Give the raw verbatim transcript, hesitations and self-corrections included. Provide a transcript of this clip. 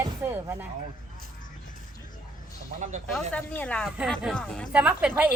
นเซอร์พะนะ เอาซ้ำนี่ล่ะ สมัครเป็นพระเอก